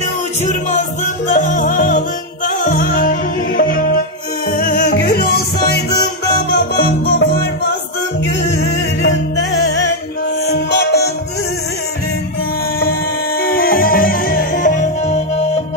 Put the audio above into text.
Uçurmazdım dalından. Gül olsaydım da babam koparmazdım gülünden. Babam gülünden.